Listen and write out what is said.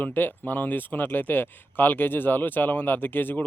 ఉంటే మనం తీసుకున్నట్లయితే కాల్ కేజీ చాలు. చాలామంది అర్ధ కేజీ కూడా.